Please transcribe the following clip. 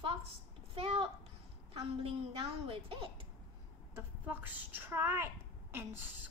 Fox fell tumbling down with it. The fox tried and